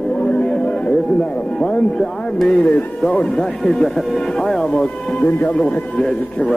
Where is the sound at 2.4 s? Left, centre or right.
Centre.